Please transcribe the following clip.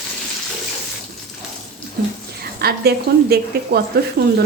আর দেখুন দেখতে কত সুন্দর।